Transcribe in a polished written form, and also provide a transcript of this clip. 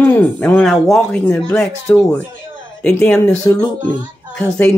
And when I walk in the black store, they damn near salute me because they